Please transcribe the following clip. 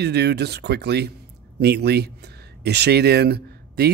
To do just quickly, neatly, is shade in these.